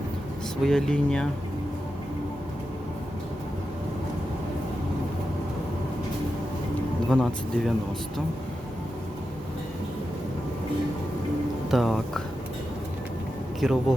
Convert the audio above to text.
Своя лінія. 12,90. Так.